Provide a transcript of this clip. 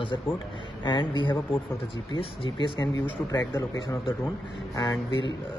Buzzer port, and we have a port for the GPS. GPS can be used to track the location of the drone, and we'll